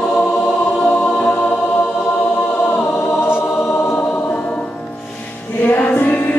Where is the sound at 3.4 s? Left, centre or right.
Left.